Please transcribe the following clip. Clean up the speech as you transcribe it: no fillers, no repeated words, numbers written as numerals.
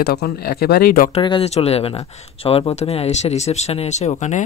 তখন একেবারেই ডক্টরের কাছে চলে যাবে না, সবার প্রথমে এসে রিসেপশানে এসে ওখানে।